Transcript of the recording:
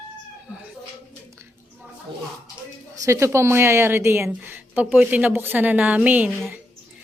So ito po ang mangyayari diyan. Pag po ito nabuksan na namin.